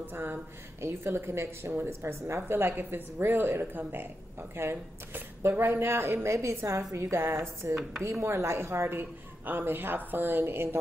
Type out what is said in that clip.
Time and you feel a connection with this person. I feel like if it's real, it'll come back, okay? But right now, it may be time for you guys to be more lighthearted and have fun and don't.